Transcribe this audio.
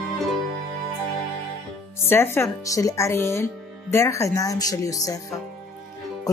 ספר של אריאל דרך עיניים של יוספה.